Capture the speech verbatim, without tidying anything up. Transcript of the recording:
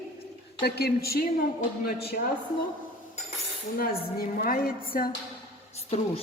Таким чином одночасно у нас знімається стружка.